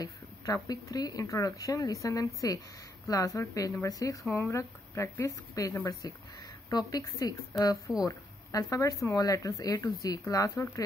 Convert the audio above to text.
Topic 3, introduction, listen and say. Classwork page number 6, homework practice page number 6. Topic 4, alphabet small letters A to Z. Classwork.